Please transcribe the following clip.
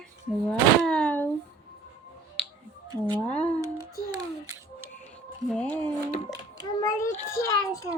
Wow. Wow. হ্যাঁ।